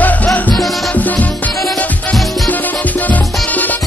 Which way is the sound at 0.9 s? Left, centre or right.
Left.